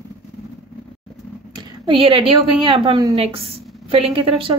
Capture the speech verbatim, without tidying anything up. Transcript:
ये रेडी हो गई हैं। अब हम नेक्स्ट फिलिंग की तरफ चलते।